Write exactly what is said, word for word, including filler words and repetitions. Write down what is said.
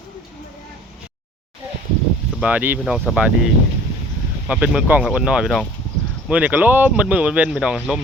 สบายดีพี่น้องสบายดี มาเป็นมือกล้องให้อ้นน้อยพี่น้อง มือนี่ก็ล้มมือมือมันเว้นพี่น้องล้ม.